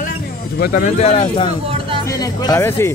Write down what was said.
Supuestamente ahora están. A la vez sí.